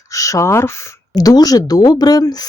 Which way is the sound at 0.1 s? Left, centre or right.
Left.